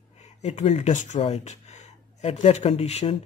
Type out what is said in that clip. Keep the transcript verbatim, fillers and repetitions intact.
It will destroy it. At that condition.